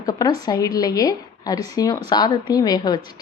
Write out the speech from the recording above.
அதுக்கப்புறம் சைட்லேயே அரிசியும் சாதத்தையும் வேக வச்சுட்டேன்.